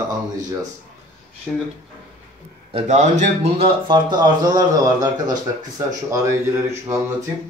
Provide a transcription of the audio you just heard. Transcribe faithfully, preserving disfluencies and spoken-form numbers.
Anlayacağız. Şimdi daha önce bunda farklı arızalar da vardı arkadaşlar. Kısa şu araya girerek şunu anlatayım.